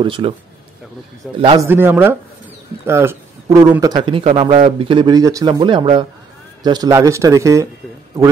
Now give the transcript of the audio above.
করেছিল। লাস্ট দিনে আমরা পুরো রুমটা থাকিনি, কারণ আমরা বিকেলে বেরিয়ে যাচ্ছিলাম বলে আমরা জাস্ট লাগেজটা রেখে ঘুরে।